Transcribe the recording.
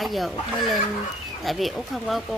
Giờ Út mới lên, tại vì Út không có.